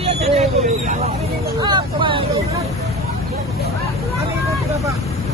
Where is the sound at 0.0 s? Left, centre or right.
Right.